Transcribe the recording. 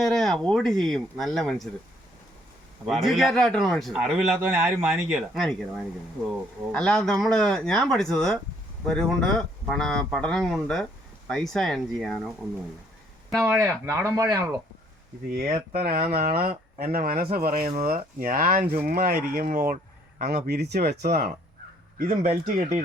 Avoid ചെയ്യും നല്ല മനുഷ്യർ, എഡ്യൂക്കേറ്റഡ് ആയിട്ടുള്ള മനുഷ്യർ. അറിവില്ലാത്തവനെ ആരും മാനിക്കല. മാനിക്കല, മാനിക്കല. ഓ ഓ. അല്ലാതെ ഞാൻ പഠിച്ചത് ഒരു കൊണ്ട് പഠനം കൊണ്ട് പൈസ ഏൺ ചെയ്യാനോ ഒന്നുമില്ല. എന്നാ വാഴയാ? നാടൻ വാഴയാണല്ലോ. ഇത് ഏത്തനാന്നാണ് എന്റെ മനസ്സ് പറയുന്നത്. ഞാൻ ചുമ്മാ ഇരിക്കുമ്പോൾ അങ്ങ് പിരിച്ചു വെച്ചതാണ്. ഇതും ബെൽറ്റ് കെട്ടി.